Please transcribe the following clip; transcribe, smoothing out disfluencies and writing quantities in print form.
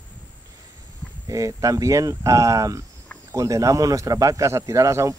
También condenamos nuestras vacas a tirarlas a un